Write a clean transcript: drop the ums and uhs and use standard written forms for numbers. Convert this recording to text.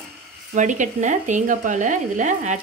வடிகட்டின தேங்காய் பாலை இதில் ஆட்.